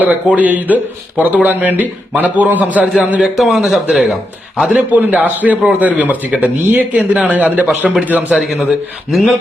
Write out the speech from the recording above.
Record ചെയ്ത് പുറത്തുവിടാൻ വേണ്ടി മനഃപൂർവ്വം സംസാരിച്ചതാണെന്ന് വ്യക്തമാകുന്ന ശബ്ദരേഖ. അതിനെപ്പോലും രാഷ്ട്രീയ പ്രവർത്തകർ വിമർശിക്കട്ടെ. നീയൊക്കെ എന്തിനാണ് അതിന്റെ പക്ഷം പിടിച്ച് സംസാരിക്കുന്നത്? നിങ്ങൾ